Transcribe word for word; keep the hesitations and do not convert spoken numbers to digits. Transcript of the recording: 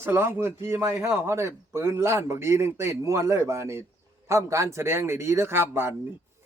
ฉลองพื้นที่ใหม่เฮาเฮาได้ปืนล้านบักดีหนึงเต้นม่วนเลยบาดนี้ทำการแสดงได้ดีเด้อครับบาดนี้